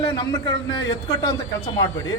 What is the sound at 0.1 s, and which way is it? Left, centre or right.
A man's voice, centre.